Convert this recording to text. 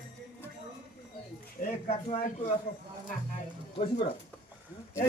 এই কাকিমা, একটু আসো, বসে পড়ো।